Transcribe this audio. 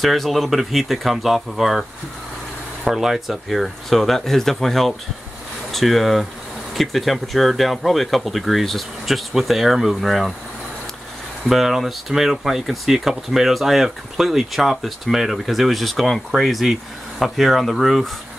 There is a little bit of heat that comes off of our lights up here, so that has definitely helped to keep the temperature down probably a couple degrees just with the air moving around. But on this tomato plant you can see a couple tomatoes. I have completely chopped this tomato because it was just going crazy up here on the roof.